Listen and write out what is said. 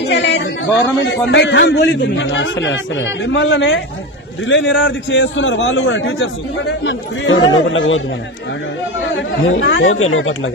Government అసలే అసలే. మిమ్మల్ని రిలే నిరాహార దీక్ష చేస్తున్నారు వాళ్ళు కూడా టీచర్స్. లోపట్లకు పోవద్దు మనం. నువ్వు ఓకే లోపట్లకు.